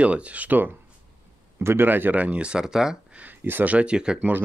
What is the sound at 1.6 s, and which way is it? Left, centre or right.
Speech, right.